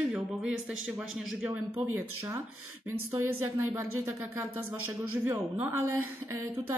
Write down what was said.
Żywioł, bo wy jesteście właśnie żywiołem powietrza, więc to jest jak najbardziej taka karta z waszego żywiołu. No ale tutaj.